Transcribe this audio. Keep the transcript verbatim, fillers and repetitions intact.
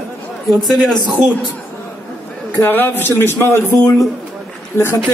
יוצא לי הזכות כהרב של משמר הגבול לחתן.